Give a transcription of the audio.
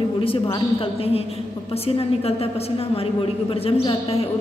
Body से बाहर निकलते हैं और पसीना निकलता है, पसीना हमारी बॉडी के ऊपर जम जाता है और।